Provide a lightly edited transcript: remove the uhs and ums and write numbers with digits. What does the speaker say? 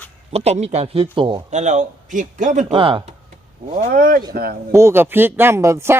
มันต้องมีการพลิกตัว นั่นแล้วพลิกเกือบมันตก โอ้ย หา ปู่กับพลิกนำ บัด